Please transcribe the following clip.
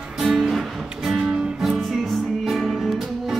Sisi.